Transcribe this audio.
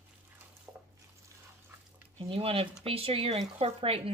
And you want to be sure you're incorporating